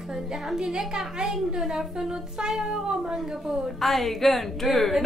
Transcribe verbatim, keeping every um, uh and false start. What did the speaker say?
Da haben die lecker Eigendöner für nur zwei Euro im Angebot. Eigendöner.